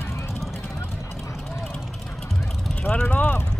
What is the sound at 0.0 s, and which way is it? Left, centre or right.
Vehicle, left.